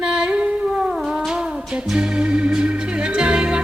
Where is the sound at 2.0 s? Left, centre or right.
Centre.